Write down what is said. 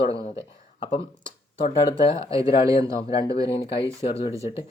തുടങ്ങുന്നത്. അപ്പം തൊട്ടടുത്ത എതിരാളി എന്താവും, രണ്ടുപേരും ഇങ്ങനെ കൈ ചേർത്ത് പിടിച്ചിട്ട്.